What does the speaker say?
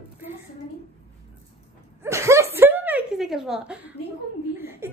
Nossa, mas nem... Tudo bem o que você quer falar. Nem combina.